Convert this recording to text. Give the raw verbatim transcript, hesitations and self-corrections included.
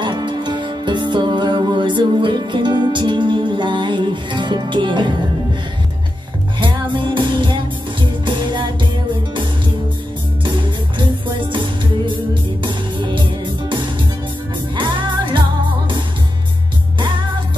Before I was awakened to new life again. How many actors did I bear witness to till the proof was disproved in the end? And how long, how